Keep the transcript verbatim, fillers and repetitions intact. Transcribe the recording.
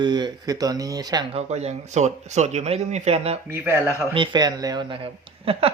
คือคือตอนนี้ช่างเขาก็ยังโสดโสดอยู่ไหมหรือมีแฟนแล้ว มีแฟนแล้วครับ มีแฟนแล้วนะครับ